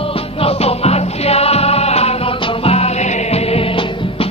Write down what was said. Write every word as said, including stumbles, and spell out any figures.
No son marcianos normales.